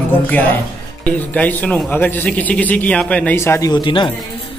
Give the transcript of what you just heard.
घूम के आए हैं। गाइस सुनो, अगर जैसे किसी किसी की यहाँ पे नई शादी होती ना।